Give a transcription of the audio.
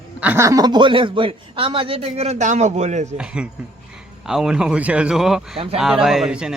આમાં બોલે છે, બોલ, આમાં સેટિંગ કરો ને તો આમાં બોલે છે. આવું નવું છે જો. આ ભાઈ છે ને.